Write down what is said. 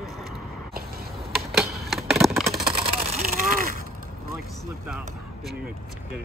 I like slipped out. Didn't even get it.